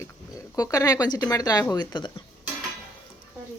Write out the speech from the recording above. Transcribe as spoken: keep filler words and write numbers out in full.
ಕುಕ್ಕರ್ನಾಗ ಒಂದು ಸಿಟಿ ಮಾಡಿದ್ರೆ ಆಗಿ ಹೋಗಿತ್ತದ.